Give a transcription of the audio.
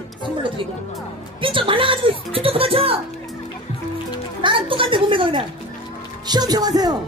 선물로 드리고. 삐쩍 말라가지고 춤 좀 그만 춰! 나랑 똑같네 몸매가 그냥. 쉬엄쉬엄 하세요.